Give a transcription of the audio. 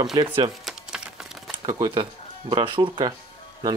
Комплекте какой-то брошюрка на